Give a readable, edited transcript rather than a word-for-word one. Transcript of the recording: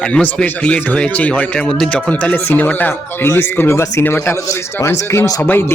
Atmosphere create হয়েছে এই হলটার মধ্যে। যখন তাহলে সিনেমাটা রিলিজ করবে বা সিনেমাটা অন স্ক্রিন সবাই।